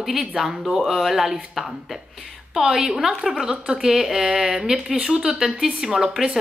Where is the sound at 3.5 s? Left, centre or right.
Right.